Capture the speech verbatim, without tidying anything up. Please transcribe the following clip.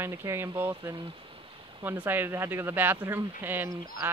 To carry them both, and one decided it had to go to the bathroom, and I